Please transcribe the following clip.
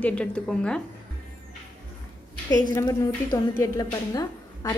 8 எடுத்துக்கோங்க. Page number 198 பாருங்கள்.